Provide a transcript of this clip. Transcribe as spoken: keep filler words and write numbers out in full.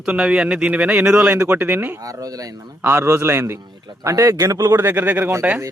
తున్నవి అన్ని దీనివేనా? ఎన్ని రోజులు అయింది కొట్టి దీన్ని? ఆరు రోజులు అయిందన్న. ఆరు రోజులు అయింది. ఇట్లా. అంటే గెనుపులు కూడా దగ్గర దగ్గరగా ఉంటాయా?